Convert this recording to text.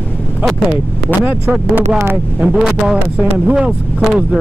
Okay, when that truck blew by and blew up all that sand, who else closed their